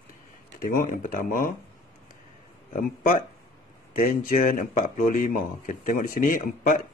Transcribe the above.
Kita tengok yang pertama, 4 tangent 45. Kita tengok di sini 4.